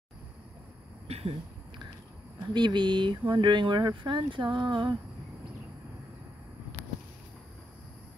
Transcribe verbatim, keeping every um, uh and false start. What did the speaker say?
Vivi wondering where her friends are.